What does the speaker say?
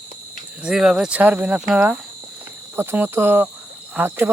যেভাবে ছাড়বেন আপনারা, প্রথমত হাতে।